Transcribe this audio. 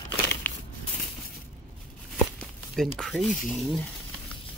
Been craving.